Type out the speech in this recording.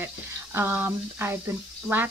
I've been flat.